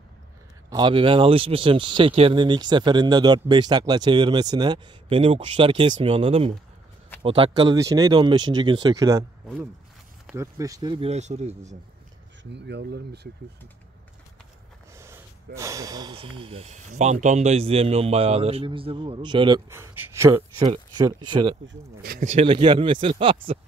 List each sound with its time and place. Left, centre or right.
0.7 s speech: centre
10.2 s speech: centre; by 11.7 s right
12.5 s speech: right
15.0 s speech: centre
21.6 s speech: right
22.3 s speech: right